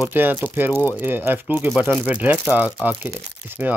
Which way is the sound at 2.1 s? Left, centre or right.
Right.